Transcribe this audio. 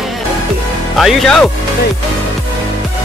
आयुष आओ।